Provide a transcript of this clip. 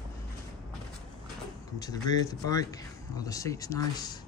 Come to the rear of the bike, all the seats nice.